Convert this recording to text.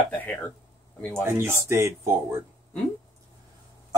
The hair. I mean, why And you stayed forward. Mm-hmm.